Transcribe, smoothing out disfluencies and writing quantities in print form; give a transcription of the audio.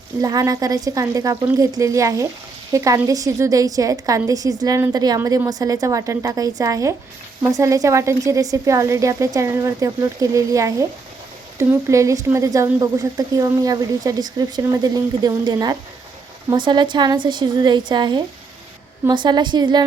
लहान आकाराचे कांदे कापून घेतलेली आहे. हे कांदे शिजू द्यायचे आहेत. कांदे शिजल्यानंतर यामध्ये मसाल्याचं वाटण टाकायचं आहे. मसाल्याच्या वाटणची रेसिपी ऑलरेडी आपल्या चॅनलवरती अपलोड केलेली आहे. तुम्ही प्लेलिस्टमध्ये जाऊन बघू शकता किंवा मी या व्हिडिओच्या डिस्क्रिप्शनमध्ये लिंक देऊन देणार. मसाला छान असं शिजू द्यायचा आहे. मसाला शिजल्यानंतर.